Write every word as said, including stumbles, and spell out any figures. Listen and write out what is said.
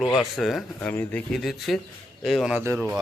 আছে, আমি দেখিয়ে দিচ্ছি। এই ওনাদের।